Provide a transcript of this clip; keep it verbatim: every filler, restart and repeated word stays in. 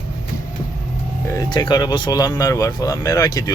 E, tek arabası olanlar var falan, merak ediyorum.